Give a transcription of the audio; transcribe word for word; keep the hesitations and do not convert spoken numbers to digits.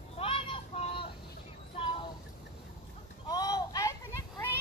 Final call. Sold. Oh, open it.